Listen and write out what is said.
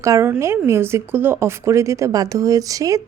কারণে মিউজিকগুলো অফ করে দিতে বাধ্য হয়েছি।